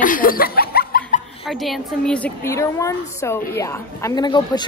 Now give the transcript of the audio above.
Our dance and music theater one. So yeah, I'm gonna go put you.